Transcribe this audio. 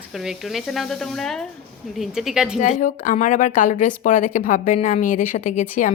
করবে, একটু নেচে নাও তো তোমরা, ঢিঞ্চে টিকা। যাই হোক, আমার আবার কালো ড্রেস পরা দেখে ভাববেন না আমি এদের সাথে গেছি।